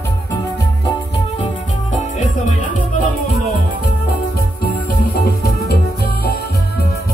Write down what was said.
Eso, bailando todo el mundo.